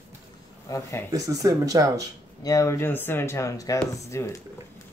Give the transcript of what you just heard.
Okay. This is Cinnamon Challenge. Yeah, we're doing cinnamon challenge, guys. Let's do it.